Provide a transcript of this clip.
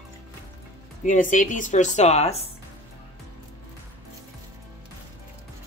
You're going to save these for sauce.